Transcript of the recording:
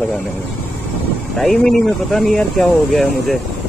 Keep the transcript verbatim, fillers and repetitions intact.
लगाने में, टाइम ही नहीं। मैं पता नहीं यार क्या हो गया है मुझे।